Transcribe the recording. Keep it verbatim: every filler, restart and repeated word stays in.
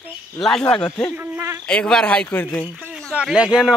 लाज लागत है? एक बार हाई कर दे लेकिन।